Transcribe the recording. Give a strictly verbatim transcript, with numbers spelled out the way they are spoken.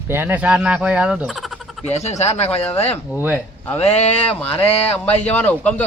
પેને સાર નાખવા યાદ હતો. પેશન સાર નાખવા જતા એમ? ઓવે. હવે મારે અંબાજી જવાનો હુકમ તો.